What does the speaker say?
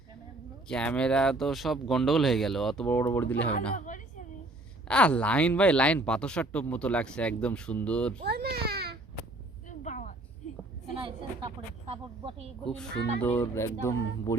Camera তো সব গন্ডগোল হয়ে গেল, অত বড় বড় বড়ি দিলে হবে না। আর line by line বাতাসার টোপ মতো লাগছে, একদম সুন্দর, খুব সুন্দর একদম বড়ি।